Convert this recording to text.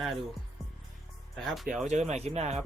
น่าดู นะครับ เดี๋ยวเจอกันใหม่คลิปหน้าครับ